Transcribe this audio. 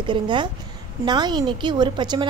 நான் இன்றைக்கி ஒரு பச்சை மிளகாய்.